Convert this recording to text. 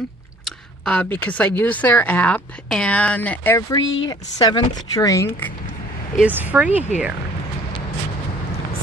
Because I use their app, and every seventh drink is free here.